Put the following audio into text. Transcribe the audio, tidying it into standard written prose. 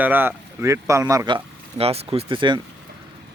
যারা red Palmer গাছ খুঁজতেছেন।